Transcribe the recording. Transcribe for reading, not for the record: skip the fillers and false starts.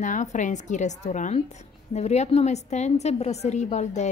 Френски ресторант. Невероятно местенце, Брасери Валдери.